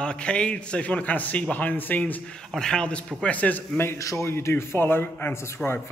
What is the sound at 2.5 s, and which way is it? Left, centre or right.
Speech, centre.